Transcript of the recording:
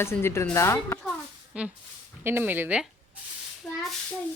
செஞ்சுட்டு இருந்தா. என்ன மயில் இது?